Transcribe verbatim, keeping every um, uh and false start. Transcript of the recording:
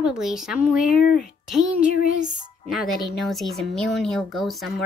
Probably somewhere dangerous. Now that he knows he's immune, he'll go somewhere.